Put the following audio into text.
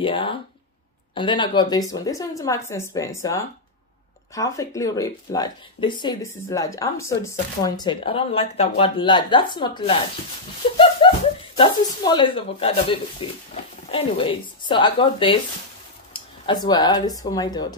Yeah. And then I got this one. This one's Marks and Spencer. Perfectly ripped large. They say this is large. I'm so disappointed. I don't like that word large. That's not large. That's the smallest avocado I've ever seen. Anyways, so I got this as well. This is for my daughter.